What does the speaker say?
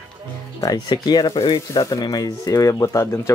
Tá, isso aqui era pra eu ia te dar também, mas eu ia botar dentro de